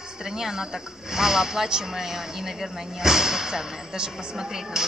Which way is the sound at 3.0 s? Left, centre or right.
Centre.